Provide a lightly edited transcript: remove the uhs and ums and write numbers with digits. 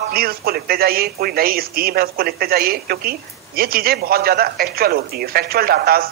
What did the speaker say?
Please उसको लिखते जाइए, कोई नई स्कीम है उसको लिखते जाइए, क्योंकि ये चीजें बहुत ज्यादा एक्चुअल होती है, फैक्चुअल डाटा।